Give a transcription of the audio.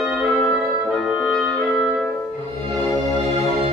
(no speech)